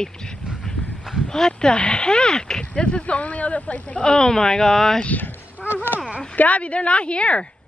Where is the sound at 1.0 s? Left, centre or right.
Centre.